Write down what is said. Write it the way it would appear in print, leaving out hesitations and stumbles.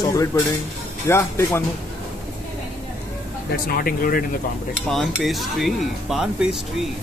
Chocolate pudding. Yeah, take one more. That's not included in the competition. Pan pastry. Pan pastry.